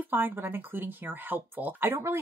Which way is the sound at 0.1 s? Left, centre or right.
Right.